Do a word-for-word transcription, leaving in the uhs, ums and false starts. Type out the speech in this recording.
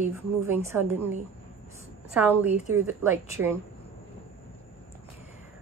Moving suddenly, soundly through the lectern.